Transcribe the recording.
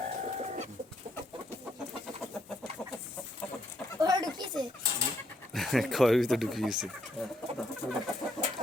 ওরা ঢুকিয়েছে। খয়ের ভিতরে ঢুকিয়ে গেছে।